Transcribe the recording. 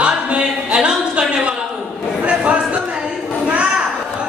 आज मैं अनाउंस करने वाला हूँ। अरे बस तो मैं ही दूंगा।